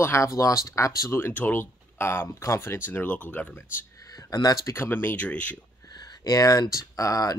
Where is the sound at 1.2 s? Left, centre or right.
Left.